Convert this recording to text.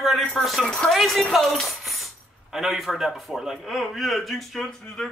Ready for some crazy posts? I know you've heard that before, like, oh yeah, Jinx Johnson is there.